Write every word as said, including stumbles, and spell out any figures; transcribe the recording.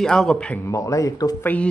R 個屏幕咧，亦都非